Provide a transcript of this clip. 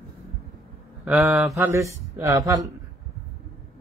พระ